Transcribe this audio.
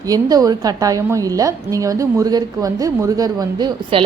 எந்த ஒரு கட்டாயமும் இல்லை. நீங்கள் வந்து முருகருக்கு வந்து முருகர் வந்து சிலை.